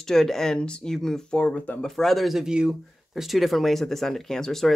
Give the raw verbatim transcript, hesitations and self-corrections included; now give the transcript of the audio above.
And you've moved forward with them. But for others of you, there's two different ways that this ended, Cancer. Sorry.